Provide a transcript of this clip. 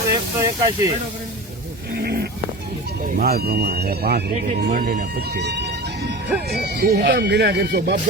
181. માલ પ્રમાણે છે, 5 રૂપિયા માંડીને 25 રૂપિયા. તું હું કામ ગણ્યા કરશો બાપ?